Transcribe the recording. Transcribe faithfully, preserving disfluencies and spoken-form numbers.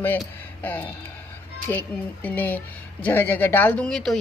मैं इन्हें जगह जगह डाल दूंगी तो।